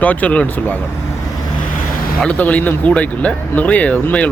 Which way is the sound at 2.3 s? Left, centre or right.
Left.